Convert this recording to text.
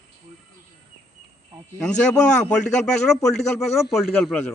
ఎంతసేపు మాకు political pressure, political pressure, political pressure.